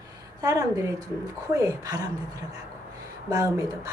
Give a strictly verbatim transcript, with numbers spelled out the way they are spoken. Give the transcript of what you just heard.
사람들의 좀 코에 바람도 들어가고 마음에도.